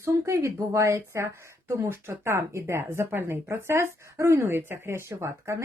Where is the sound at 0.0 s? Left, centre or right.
Right.